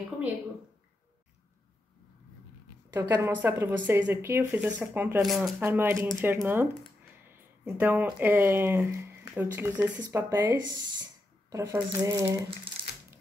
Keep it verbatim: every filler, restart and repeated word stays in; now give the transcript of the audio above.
Comigo. Então, eu quero mostrar pra vocês aqui, eu fiz essa compra na Armarinho Fernando. Então, é, eu utilizo esses papéis pra fazer.